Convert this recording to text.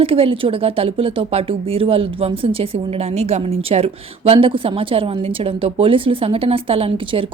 వెళ్లి చూడగా తలుపులతో పాటు బీరువాలు ధ్వంసం చేసి ఉండడాన్ని గమనించారు. 100కు సమాచారం అందించడంతో పోలీసులు సంఘటనా స్థలానికి చేరుకుని.